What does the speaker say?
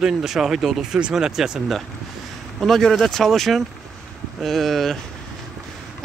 Indi şahid olduq sürüşmə nəticəsində. Ona görə də çalışın.